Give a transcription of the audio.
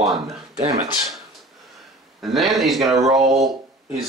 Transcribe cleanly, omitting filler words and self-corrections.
1. Damn it. And then he's going to roll his